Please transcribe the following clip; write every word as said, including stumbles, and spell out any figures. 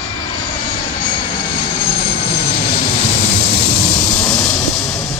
(no speech)